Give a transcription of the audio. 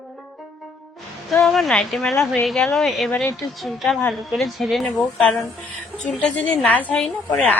তো আমার নাইটি মেলা হয়ে গেল। এবারে একটু চুলটা ভালো করে ঝেড়ে নেব, কারণ চুলটা যদি না ঝাড়ি না পরে।